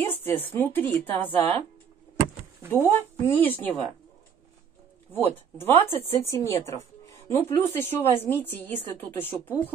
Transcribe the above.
Отверстие снутри таза до нижнего. Вот, 20 сантиметров. Ну, плюс еще возьмите, если тут еще пухло.